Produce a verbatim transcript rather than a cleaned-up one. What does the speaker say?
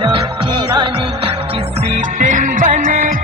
की रानी किसी दिन बने।